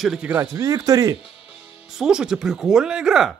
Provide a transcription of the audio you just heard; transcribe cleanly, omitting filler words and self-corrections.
Челик играть. Victory! Слушайте, прикольная игра.